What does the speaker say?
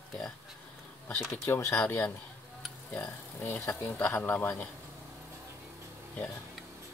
Ya, masih kecium seharian nih. Ya, ini saking tahan lamanya. Ya.